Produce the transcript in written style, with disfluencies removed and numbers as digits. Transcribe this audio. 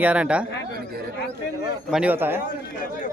గ్యారంటా? బండి పోతాయా?